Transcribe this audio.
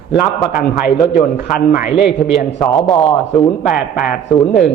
รับประกันภัยรถยนต์คันหมายเลขทะเบียนสบ08801